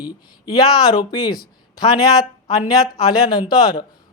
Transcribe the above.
या आरोपीस ठाण्यात आणण्यात आल्यानंतर.